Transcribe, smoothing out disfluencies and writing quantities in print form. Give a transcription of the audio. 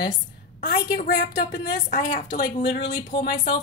I get wrapped up in this. I have to like literally pull myself.